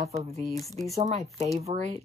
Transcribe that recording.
Of these. These are my favorite.